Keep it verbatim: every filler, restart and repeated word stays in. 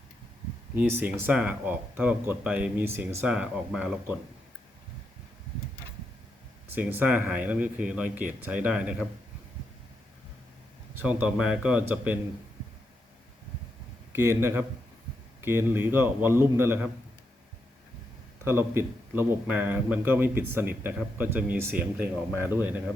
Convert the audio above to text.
มีเสียงซ่าออก ถ้าเรากดไปมีเสียงซ่าออกมาเรากด เสียงซ่าหายนั่นก็คือ noise gate ใช้ได้นะครับ ช่องต่อมาก็จะเป็น gain นะครับ gain หรือก็ volume นั่นแหละครับ ถ้าเราปิดระบบมามันก็ไม่ปิดสนิทนะครับ ก็จะมีเสียงเพลงออกมาด้วยนะครับ